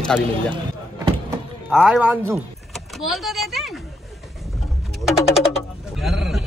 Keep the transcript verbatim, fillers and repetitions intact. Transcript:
चाबी मिल गया। आए वांजू बोल तो देते।